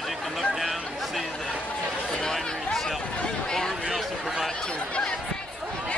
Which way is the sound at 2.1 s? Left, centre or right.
Centre.